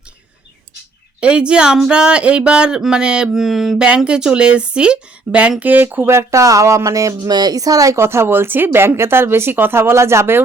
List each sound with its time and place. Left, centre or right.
1.2 s speech: centre
3.3 s a sound: centre
3.8 s speech: centre; by 6.1 s right
6.1 s speech: right
8.0 s speech: right